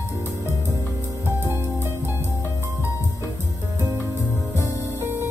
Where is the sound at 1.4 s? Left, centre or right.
Right.